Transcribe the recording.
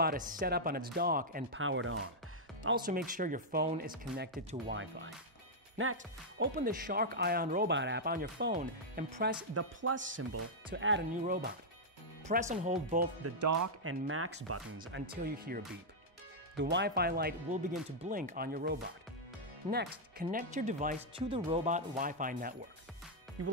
Is set up on its dock and powered on. Also make sure your phone is connected to Wi-Fi. Next, open the Shark ION Robot app on your phone and press the plus symbol to add a new robot. Press and hold both the dock and max buttons until you hear a beep. The Wi-Fi light will begin to blink on your robot. Next, connect your device to the robot Wi-Fi network. You will